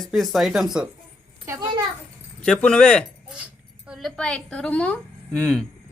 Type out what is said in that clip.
Recipes items చెప్పు నువ్వే. ఉల్లిపాయ తురుము.